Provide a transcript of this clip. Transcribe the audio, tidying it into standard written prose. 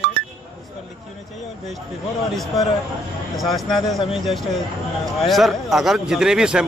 उस पर लिखी होनी चाहिए और बेस्ट बिफोर, और इस पर शासनादेश हमें जस्ट आया सर, अगर जितने भी।